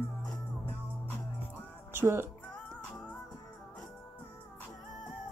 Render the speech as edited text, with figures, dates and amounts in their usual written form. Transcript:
Truck.